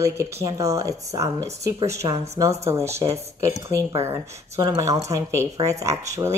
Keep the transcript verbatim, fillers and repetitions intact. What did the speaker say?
Really good candle. It's um, super strong, smells delicious, good clean burn. It's one of my all-time favorites, actually.